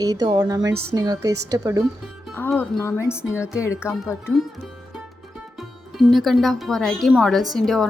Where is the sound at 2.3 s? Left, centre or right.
Centre.